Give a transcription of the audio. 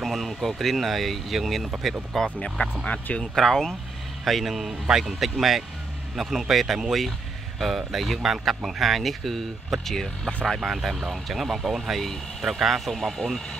ក្រុមហ៊ុន Go Green ហើយយើងមានប្រភេទឧបករណ៍សម្រាប់កាត់សម្អាតជើងក្រោមហើយនឹងវាយកំទេចមែកនៅក្នុងពេលតែមួយដែលយើងបានកាត់បង្ហាញនេះគឺពិតជាដោះស្រាយបានតែម្ដងអញ្ចឹងបងប្អូនហើយត្រូវការសូមបងប្អូន។